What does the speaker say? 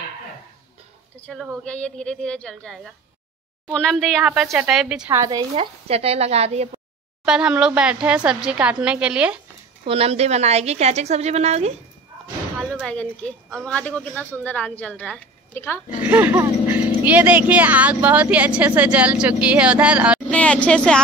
तो चलो हो गया, ये धीरे धीरे जल जाएगा। पूनम दी यहाँ पर चटाई बिछा रही है, चटाई लगा रही है। पर हम लोग बैठे हैं सब्जी काटने के लिए। पूनम दी बनाएगी, क्या चीज़ सब्जी बनाओगी? आलू बैंगन की। और वहाँ देखो कितना सुंदर आग जल रहा है, दिखा। ये देखिए आग बहुत ही अच्छे से जल चुकी है उधर, और इतने अच्छे से।